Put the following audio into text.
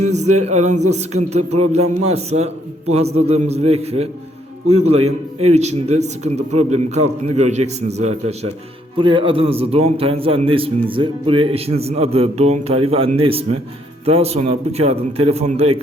Eşinizle aranızda sıkıntı, problem varsa bu hazırladığımız vekfi uygulayın. Ev içinde sıkıntı, problemi kalktığını göreceksiniz arkadaşlar. Buraya adınızı, doğum tarihinizi, anne isminizi, buraya eşinizin adı, doğum tarihi ve anne ismi. Daha sonra bu kağıdın telefonu da.